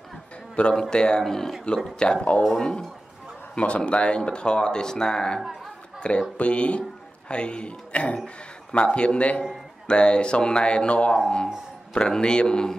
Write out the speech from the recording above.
ព្រមទាំងលោកចាស់ប្អូនមកសម្ដែងពធទេសនាក្រែ2 ហើយអាត្មាភាពនេះដែលសូមណែនាំព្រះនាម។